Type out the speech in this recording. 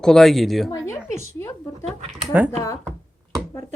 Kolay geliyor. Ama yok, bir şey yok burada. Bardak. Bardak.